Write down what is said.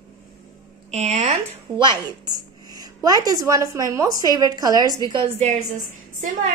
And white. White is one of my most favorite colors because there's a similar